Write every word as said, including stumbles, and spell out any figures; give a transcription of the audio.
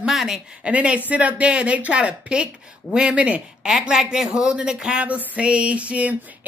Money. And then they sit up there and they try to pick women and act like they're holding a conversation.